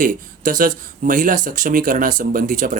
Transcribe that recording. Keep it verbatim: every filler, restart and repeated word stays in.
तसंच महिला सक्षमीकरणासंबंधीच्या.